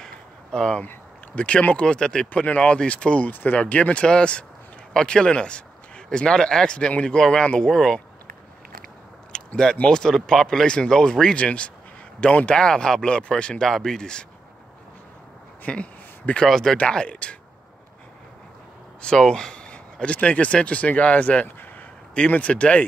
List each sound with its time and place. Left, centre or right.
0.0 s a sound: centre
1.3 s speech: left
3.3 s speech: left; by 8.0 s centre
9.3 s a sound: centre
9.8 s speech: centre
15.6 s a sound: left
16.4 s speech: centre
16.9 s speech: centre
18.9 s speech: centre